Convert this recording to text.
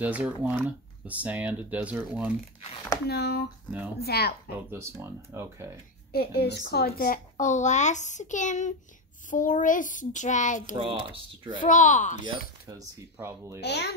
Desert one? The sand desert one? No. No? That one. Oh, this one. Okay. It is called the Alaskan Forest Dragon. Frost Dragon. Frost. Yep, because he probably And